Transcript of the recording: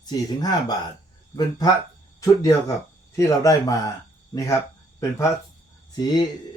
4-5 บาท เป็นพระชุดเดียวกับที่เราได้มานี่ครับ เป็นพระ สี